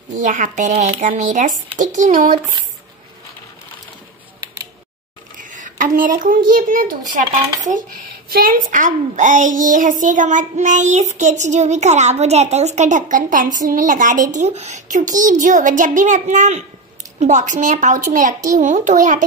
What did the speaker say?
यहाँ पे रहेगा मेरा स्टिकी नोट्स। अब मैं रखूंगी अपना दूसरा पेंसिल। फ्रेंड्स आप ये हंसिएगा मत, मैं ये स्केच जो भी खराब हो जाता है उसका ढक्कन पेंसिल में लगा देती हूँ, क्योंकि जब भी मैं अपना बॉक्स में या पाउच में रखती हूँ तो यहाँ पे।